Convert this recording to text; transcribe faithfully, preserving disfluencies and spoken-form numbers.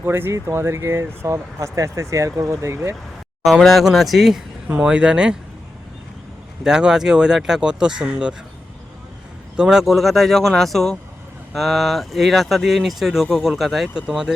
করেছি, তোমাদেরকে সব আস্তে আস্তে শেয়ার করব, দেখবে। আমরা এখন আছি ময়দানে। দেখো আজকে ওয়েদারটা কত সুন্দর। তোমরা কলকাতায় যখন আসো, এই রাস্তা দিয়েই নিশ্চয়ই ঢোকো কলকাতায়, তো তোমাদের।